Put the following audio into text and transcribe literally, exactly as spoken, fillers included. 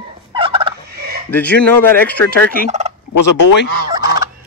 Did you know that extra turkey was a boy?